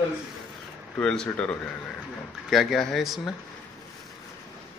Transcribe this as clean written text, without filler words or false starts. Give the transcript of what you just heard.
12 seater हो जाएगा ये। क्या क्या है इसमें?